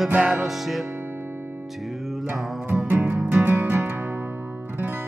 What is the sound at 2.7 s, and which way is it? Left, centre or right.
Music, right.